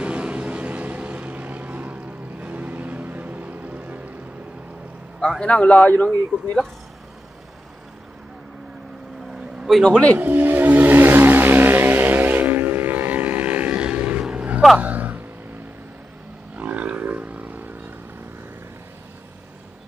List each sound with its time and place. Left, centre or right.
0.0 s vehicle: right
5.4 s speech: centre
9.8 s speech: centre
10.1 s a sound: right
14.3 s vehicle: right
14.8 s a sound: right
16.5 s wild animals: right